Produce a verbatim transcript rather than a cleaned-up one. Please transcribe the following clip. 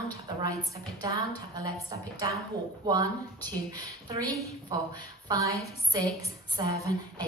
Tap the right, step it down, tap the left, step it down, walk one, two, three, four, five, six, seven, eight.